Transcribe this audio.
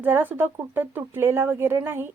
जरासुद्धा कुठं तुटलेला वगैरे नाही.